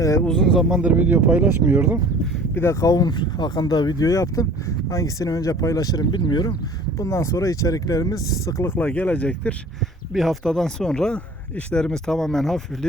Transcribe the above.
Uzun zamandır video paylaşmıyordum. Bir de kavun hakkında video yaptım. Hangisini önce paylaşırım bilmiyorum. Bundan sonra içeriklerimiz sıklıkla gelecektir. Bir haftadan sonra işlerimiz tamamen hafifliyor.